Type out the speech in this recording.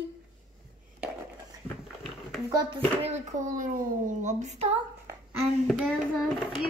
We've got this really cool little lobster, and there's a few